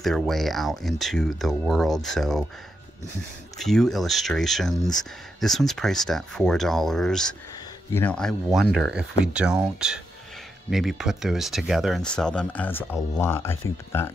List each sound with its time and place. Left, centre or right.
0.0 s speech: centre
3.5 s speech: centre